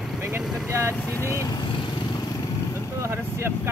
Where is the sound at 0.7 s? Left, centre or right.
Right.